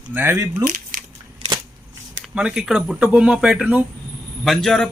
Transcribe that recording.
Navy blue. మనకి ఇక్కడ బుట్ట బొమ్మ ప్యాటర్ను, బంజారా.